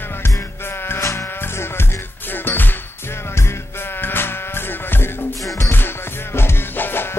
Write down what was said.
Can I get down? Can I get down? Can I get down?